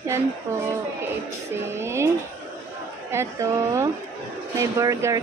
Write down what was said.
Yan po, KFC. Ito, may Burger.